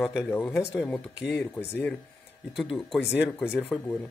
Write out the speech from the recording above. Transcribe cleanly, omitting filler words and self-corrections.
O resto é motoqueiro, coiseiro e tudo. Coiseiro, coiseiro foi boa, né?